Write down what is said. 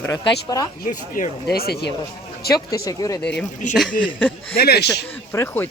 Kaç para? 10 euro. 10 євро. Çok teşekkür ederim. Bir şey değil. Beleş. Приходьте.